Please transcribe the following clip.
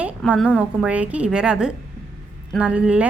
വന്ന് നോക്കുമ്പോഴേക്ക് ഇവരത് നല്ല.